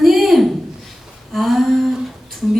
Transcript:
님, 아, 두.